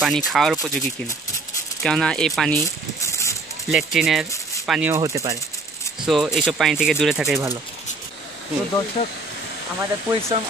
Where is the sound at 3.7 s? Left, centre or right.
Centre.